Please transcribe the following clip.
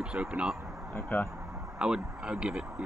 Open up. Okay. I would give it, you